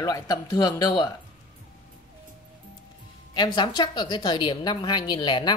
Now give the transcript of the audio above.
Loại tầm thường đâu ạ. Em dám chắc ở cái thời điểm năm 2005.